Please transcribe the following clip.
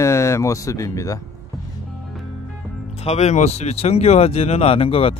모습입니다. 탑의 모습이 정교하지는 않은 것 같아요.